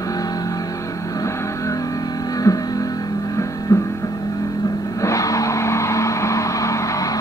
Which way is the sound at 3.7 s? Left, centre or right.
Left.